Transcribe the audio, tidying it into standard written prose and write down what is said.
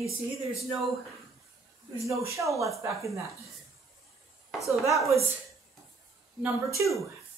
You see, there's no shell left back in that. So that was number 2.